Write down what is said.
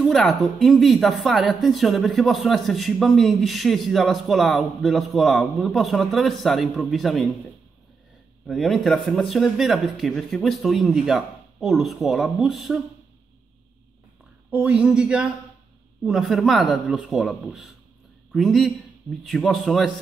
Raffigurato invita a fare attenzione perché possono esserci bambini discesi dalla scuola della scuola che possono attraversare improvvisamente. Praticamente l'affermazione è vera perché? Perché questo indica o lo scuolabus o indica una fermata dello scuolabus. Quindi ci possono essere.